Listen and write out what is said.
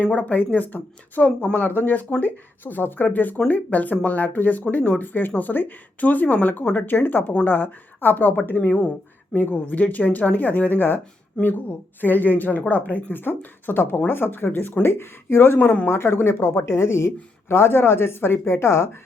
కూడా ప్రయత్నిస్తాం. సో మమ్మల్ని అర్థం చేసుకోండి. సో సబ్స్క్రైబ్ చేసుకోండి, బెల్ సింబల్ని యాక్టివ్ చేసుకోండి, నోటిఫికేషన్ వస్తుంది, చూసి మమ్మల్ని కాంటాక్ట్ చేయండి. తప్పకుండా ఆ ప్రాపర్టీని మేము మీకు విజిట్ చేయించడానికి, అదేవిధంగా మీకు సేల్ చేయించడానికి కూడా ప్రయత్నిస్తాం. సో తప్పకుండా సబ్స్క్రైబ్ చేసుకోండి. ఈరోజు మనం మాట్లాడుకునే ప్రాపర్టీ అనేది రాజరాజేశ్వరిపేట.